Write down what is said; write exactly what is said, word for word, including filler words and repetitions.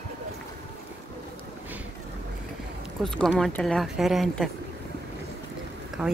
Cu zgomotele aferente. Că au